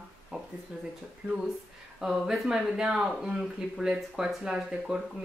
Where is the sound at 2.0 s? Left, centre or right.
Centre.